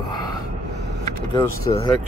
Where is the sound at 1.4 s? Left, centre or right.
Centre.